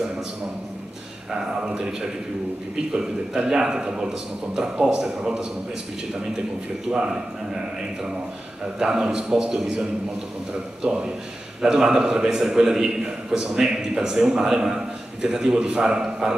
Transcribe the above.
Ma sono a volte ricerche più piccole, più dettagliate, talvolta sono contrapposte, talvolta sono esplicitamente conflittuali, danno risposte o visioni molto contraddittorie. La domanda potrebbe essere quella di, questo non è di per sé un male, ma il tentativo di far parlare.